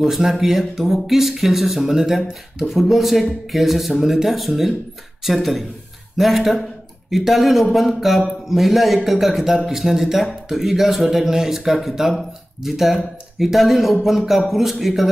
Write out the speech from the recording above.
घोषणा की है, तो वो किस खेल से संबंधित है? तो फुटबॉल से खेल से संबंधित है Sunil Chhetri. Next, Italian Open का महिला एकल का खिताब किसने जीता है? तो ईगा स्वेटेक ने इसका खिताब जीता है। इटालियन ओपन का पुरुष एकल।